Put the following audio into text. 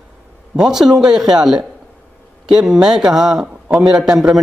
बहुत से लोगों का ये ख्याल है कि मैं कहाँ और मेरा टेम्परामेंट।